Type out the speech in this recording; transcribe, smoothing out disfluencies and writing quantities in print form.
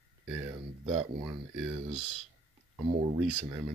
And that one is a more recent.